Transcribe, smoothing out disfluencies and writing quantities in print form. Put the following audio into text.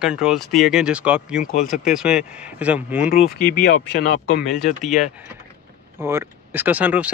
Controls दिए गए हैं जिसको आप यूँ खोल सकते हैं। इसमें ऐसा मून रूफ की भी ऑप्शन आपको मिल जाती है। और इसका सनरूफ।